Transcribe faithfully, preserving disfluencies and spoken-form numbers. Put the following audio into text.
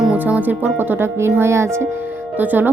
মোছামুছির পর কতটা ক্লিন হয়ে আছে। তো চলো।